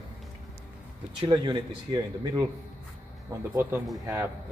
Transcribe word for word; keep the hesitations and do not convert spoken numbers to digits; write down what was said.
The chiller unit is here in the middle. On the bottom we have